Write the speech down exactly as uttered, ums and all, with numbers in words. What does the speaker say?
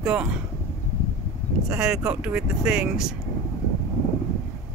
Got it's a helicopter with the things.